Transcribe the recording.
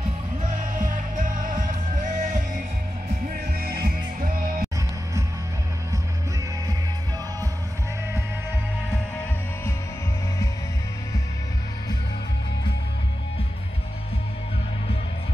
Let the stage release the. Please don't stay.